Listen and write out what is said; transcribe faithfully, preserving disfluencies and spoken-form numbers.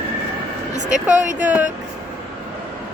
İşte koyduk.